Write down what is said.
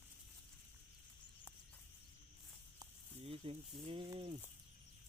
ดีจริงๆ